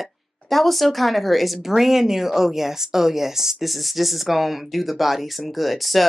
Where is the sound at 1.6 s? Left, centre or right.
Centre.